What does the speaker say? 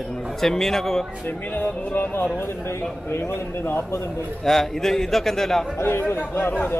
ചെമ്മീനൊക്കെ? ചെമ്മീനൊക്കെ 100 ഗ്രാം 60 ഉണ്ട്, 70 ഉണ്ട്, 40 ഉണ്ട്. ഇതൊക്കെ എന്താ? അത് 70, ഇത് 60.